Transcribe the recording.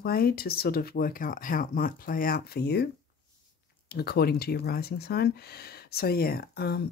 Way to sort of work out how it might play out for you according to your rising sign. So yeah,